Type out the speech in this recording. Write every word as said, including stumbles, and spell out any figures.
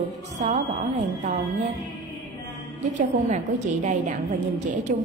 Xóa bỏ hoàn toàn nha, giúp cho khuôn mặt của chị đầy đặn và nhìn trẻ trung.